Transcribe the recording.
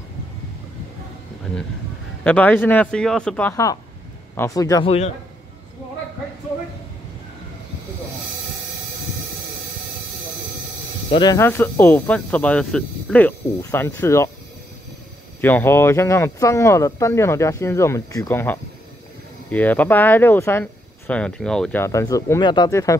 110年11月28号，啊，附一下，附一下。9点35分，18是653次哦。将好香港彰化的单电脑家新日我们莒光号，也拜拜653。虽然有停靠我家，但是我们要搭这台。